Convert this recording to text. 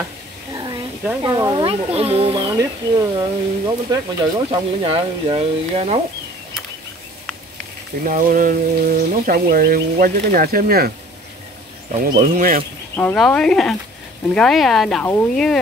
Sáng có mua ba nếp gói bánh tét, bây giờ gói xong cả nhà, giờ ra nấu. Chừng nào nấu xong rồi quay cho cả nhà xem nha. Còn có bự không em? Rồi gói, mình gói đậu với.